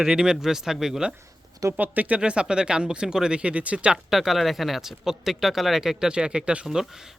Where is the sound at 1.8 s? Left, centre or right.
Right.